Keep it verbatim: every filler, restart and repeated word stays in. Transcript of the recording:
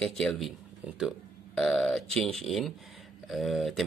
Okay, Kelvin untuk uh, change in uh, temperature.